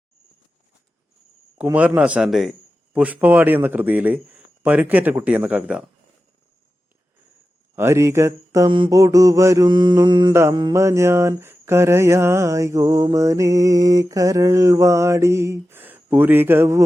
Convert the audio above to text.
കുമാരനാശാന്റെ പുഷ്പവാടി എന്ന കൃതിയിലെ പരുക്കേറ്റ കുട്ടി എന്ന കവിത. അരികത്തമ്പൊടു വരുന്നുണ്ടമ്മ ഞാൻ കരയായി ഗോമനേ കരൾവാടി പുരികവും.